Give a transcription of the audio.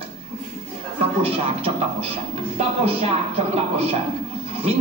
Tapossák, csak tapossák. Tapossák, csak tapossák.